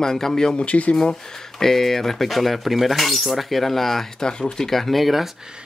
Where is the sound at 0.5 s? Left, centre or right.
Left.